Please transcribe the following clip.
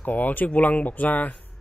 Có chiếc vô lăng bọc da.